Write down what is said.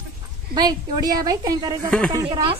By, एवढी आहे by, काई करायचं, काई करा।